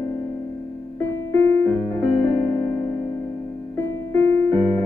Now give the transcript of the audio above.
(no speech)